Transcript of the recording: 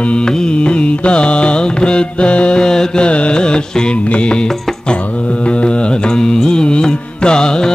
ആനന്ദാമൃതകർഷിണി ആനന്ദ.